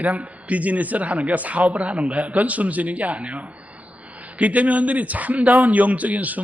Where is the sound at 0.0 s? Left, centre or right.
Right.